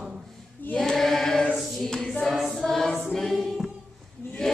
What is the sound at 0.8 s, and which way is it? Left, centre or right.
Choir, centre.